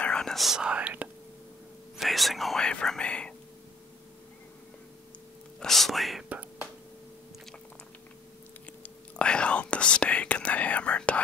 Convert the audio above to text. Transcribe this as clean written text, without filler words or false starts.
There on his side, facing away from me, asleep. I held the stake and the hammer tight.